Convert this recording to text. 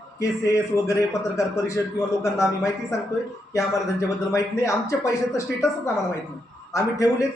Cases वगैरे, पत्रकार परिषद किंवा लोकांना आम्ही माहिती सांगतोय की आम्हाला त्यांच्याबद्दल माहीत नाही. आमच्या पैशाचा स्टेटसच आम्हाला माहीत नाही. आम्ही ठेवले.